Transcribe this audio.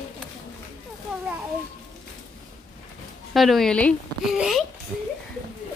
Wat doen jullie? Niks.